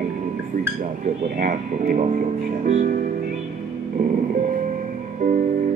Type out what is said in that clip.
Do the freestyle tip with Astro, get off your chest.